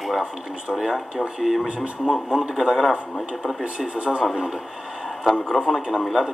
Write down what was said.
Γράφουν την ιστορία και όχι εμείς, εμείς μόνο την καταγράφουμε και πρέπει εσείς, εσάς να δίνονται τα μικρόφωνα και να μιλάτε.